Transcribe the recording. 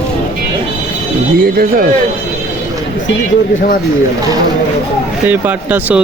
এই পাটটা।